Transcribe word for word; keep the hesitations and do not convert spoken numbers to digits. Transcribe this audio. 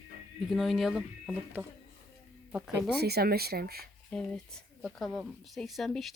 Bir gün oynayalım alıp da. Bakalım. seksen beş liraymış. Evet. Bakalım seksen beş.